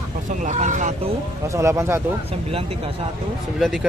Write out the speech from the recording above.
081 081 931 93.